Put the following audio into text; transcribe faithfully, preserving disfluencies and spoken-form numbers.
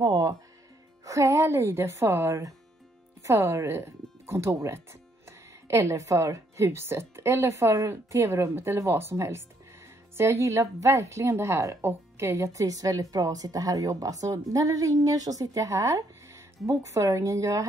Vara själ i det för, för kontoret. Eller för huset. Eller för tv-rummet eller vad som helst. Så jag gillar verkligen det här och jag trivs väldigt bra att sitta här och jobba. Så när det ringer så sitter jag här. Bokföringen gör jag.